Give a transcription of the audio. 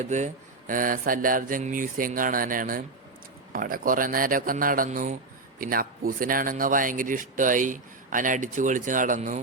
Salaar Jung museum കാണാനാണ്. അവിടെ കുറേ നേരമൊക്കെ നടന്നു. പിന്നെ അപ്പൂസിനാണെങ്കിൽ ഭയങ്കര ഇഷ്ടമായി, അവൻ അടിച്ചു പൊളിച്ച് നടന്നു.